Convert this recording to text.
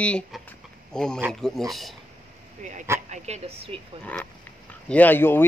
Oh my goodness. Wait, I get the sweet for him. Yeah, you.